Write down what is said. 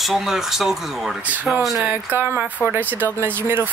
Zonder gestoken te worden. Het is gewoon karma voordat je dat met je middelvinger.